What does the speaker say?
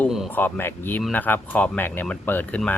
งขอบแม็กยิ้มนะครับ ขอบแม็กเนี่ยมันเปิดขึ้นมา